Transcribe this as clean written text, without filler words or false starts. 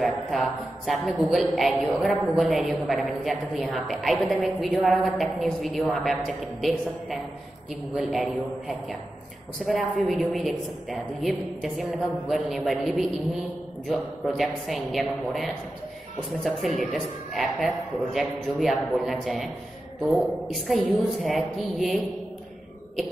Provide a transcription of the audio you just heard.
App था। साथ में गूगल एरियो, अगर आप गूगल एरियो के बारे में नहीं जानते तो यहाँ पे आई बटन में एक वीडियो आ रहा होगा, tech news video, वहाँ पे आप जाके देख सकते हैं कि गूगल एरियो है क्या। उससे पहले आप ये वीडियो भी देख सकते हैं। तो ये जैसे हमने कहा गूगल नेबरली भी इन्हीं जो प्रोजेक्ट्स हैं इंडिया में हो रहे हैं उसमें सबसे लेटेस्ट ऐप है, प्रोजेक्ट जो भी आप बोलना चाहें। तो इसका यूज़ है कि ये एक